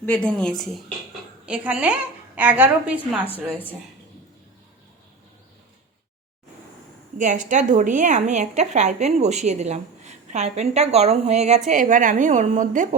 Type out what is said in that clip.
বেঁধে নিয়েছি। এখানে 11 পিস মাছ রয়েছে। গ্যাসটা ধরিয়ে আমি একটা ফ্রাই প্যান বসিয়ে দিলাম। ফ্রাই প্যানটা গরম হয়ে গেছে। এবার আমি ওর মধ্যে